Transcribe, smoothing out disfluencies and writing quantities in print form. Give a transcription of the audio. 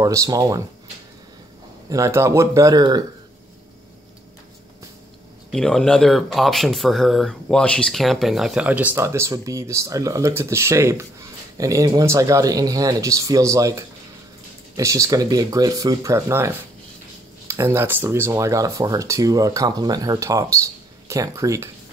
The small one. And I thought, what better, you know, another option for her while she's camping. I just thought this would be this. I looked at the shape, and once I got it in hand, it just feels like it's just going to be a great food prep knife. And that's the reason why I got it for her, to complement her Tops Camp Creek.